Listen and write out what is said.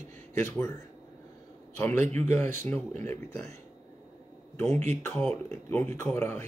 His word. So I'm letting you guys know and everything. Don't get caught out.